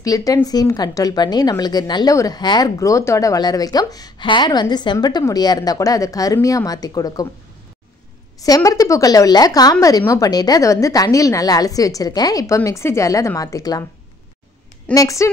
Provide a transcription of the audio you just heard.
Split and seam control பண்ணி நம்மளுக்கு நல்ல ஒரு ஹேர் க்ரோத்தோட வளர வைக்கும். ஹேர் வந்து செம்பட்டு முடியாக இருந்தால் கூட அதை கருமையாக மாற்றி கொடுக்கும். செம்பருத்தி பூக்களில் உள்ள காம்பை ரிமூவ் பண்ணிவிட்டு அதை வந்து தண்ணியில் நல்லா அலசி வச்சுருக்கேன். இப்போ மிக்சி ஜாரில் அதை மாற்றிக்கலாம். நெக்ஸ்ட்டு.